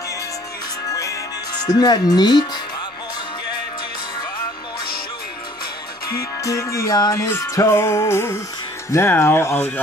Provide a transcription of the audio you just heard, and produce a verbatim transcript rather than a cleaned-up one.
Isn't that neat? Keep Diggy on his toes. Now, I'll,